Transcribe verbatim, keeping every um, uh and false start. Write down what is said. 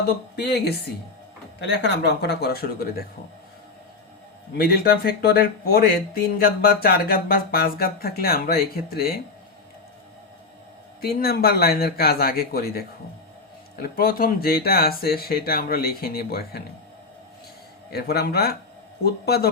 পেয়ে গেছি। তাহলে এখন আমরা অঙ্কটা করা শুরু করে। দেখো, মিডিল টার্ম ফ্যাক্টরের পরে তিন ঘাত বা চার ঘাত বা পাঁচ ঘাত থাকলে আমরা এক্ষেত্রে তিন নাম্বার লাইনের কাজ আগে করি। দেখো, তাহলে প্রথম যেটা আছে সেটা আমরা লিখে নিব এখানে। এরপর আমরা উৎপাদক।